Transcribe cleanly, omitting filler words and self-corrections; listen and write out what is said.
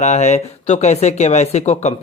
रहा है तो कैसे केवाईसी को कंप्लीट।